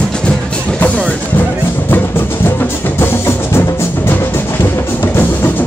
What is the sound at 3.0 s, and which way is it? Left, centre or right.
Music, left.